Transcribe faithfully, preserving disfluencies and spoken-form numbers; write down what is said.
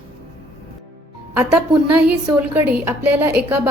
आता पुन्हा ही सोलकढी आपल्याला एका.